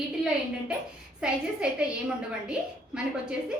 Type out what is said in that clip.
వీటిల్లో ఏంటంటే సైజెస్ అయితే ఏముండవండి. మనకు వచ్చేసి.